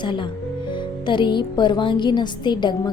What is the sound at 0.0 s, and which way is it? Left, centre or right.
A woman's voice, centre.